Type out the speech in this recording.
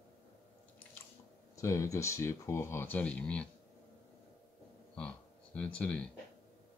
这有一个斜坡哈，在里面啊，所以这里。